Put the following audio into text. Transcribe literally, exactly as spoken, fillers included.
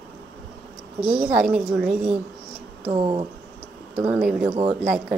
यही सारी मेरी ज्वेलरी थी। तो तुम लोग मेरी वीडियो को लाइक कर।